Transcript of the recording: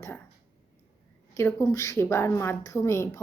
কীরকম সেবার মাধ্যমে।